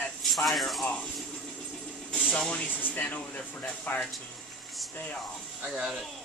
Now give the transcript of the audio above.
That fire off. Someone needs to stand over there for that fire to stay off. I got it.